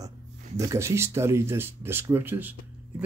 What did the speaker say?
Because he studied the scriptures.